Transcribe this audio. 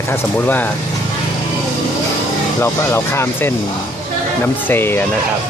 ถ้าสมมุติว่า เราข้ามเส้น น้ำเซนะครับ